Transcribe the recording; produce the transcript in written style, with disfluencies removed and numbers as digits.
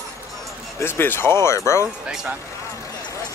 This bitch hard, bro. Thanks, man.